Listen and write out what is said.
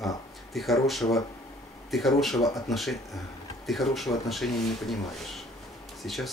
Ты хорошего отношения не понимаешь. Сейчас.